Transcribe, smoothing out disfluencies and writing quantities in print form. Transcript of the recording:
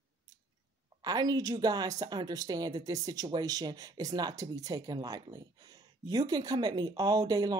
I need you guys to understand that this situation is not to be taken lightly. You can come at me all day long.